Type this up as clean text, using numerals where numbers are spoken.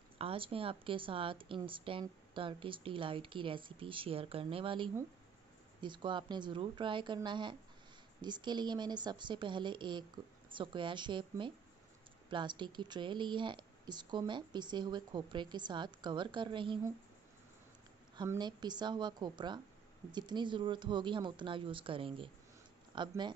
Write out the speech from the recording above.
आज मैं आपके साथ instant Turkish delight की रेसिपी शेयर करने वाली हूँ, जिसको आपने ज़रूर ट्राई करना है। जिसके लिए मैंने सबसे पहले एक स्क्वायर शेप में प्लास्टिक की ट्रे ली है। इसको मैं पिसे हुए खोपरे के साथ कवर कर रही हूँ। हमने पिसा हुआ खोपरा जितनी ज़रूरत होगी हम उतना यूज़ करेंगे। अब मैं